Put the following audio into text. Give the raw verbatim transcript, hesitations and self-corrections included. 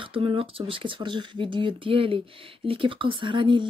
من وقتهم باش كيتفرجوا في الفيديوهات ديالي، اللي كيبقاو سهرانين.